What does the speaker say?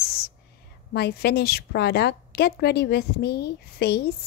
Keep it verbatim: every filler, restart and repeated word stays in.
My finished product, get ready with me face.